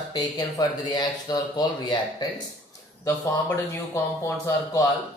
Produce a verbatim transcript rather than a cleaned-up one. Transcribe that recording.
Taken for the reaction are called reactants. The formed new compounds are called.